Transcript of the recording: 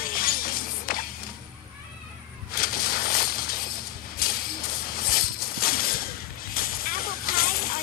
Apple pies are.